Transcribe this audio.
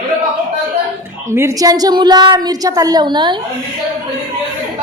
मिरच्यांच्या मुला मिरच्या चालल्या नाही.